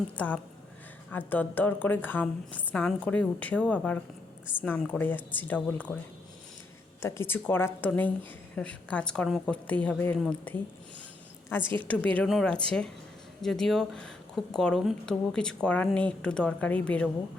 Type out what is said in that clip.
তাপ আর দরদর করে ঘাম, স্নান করে উঠেও আবার স্নান করে যাচ্ছি ডবল করে। তা কিছু করার তো নেই, কাজকর্ম করতেই হবে এর মধ্যেই। আজকে একটু বেরোনোর আছে, যদিও খুব গরম, তবুও কিছু করার নেই, একটু দরকারেই বেরোবো।